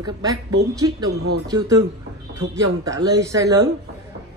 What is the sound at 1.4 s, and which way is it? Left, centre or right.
Speech, centre.